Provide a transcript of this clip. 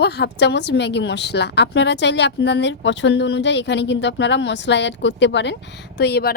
Half চামচ Maggi মশলা। আপনারা চাইলে আপনাদের পছন্দ অনুযায়ী এখানে কিন্তু আপনারা মশলা অ্যাড করতে পারেন। তো এবার